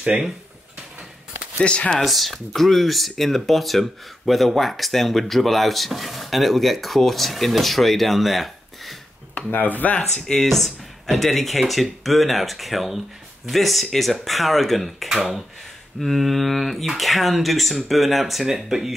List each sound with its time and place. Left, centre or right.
0.1 s speech: centre
1.6 s speech: left
2.0 s speech: centre
9.5 s speech: left
10.2 s speech: centre